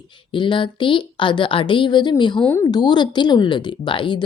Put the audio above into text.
இல்லாட்டி அதை அடைவது மிகவும் தூரத்தில் உள்ளது.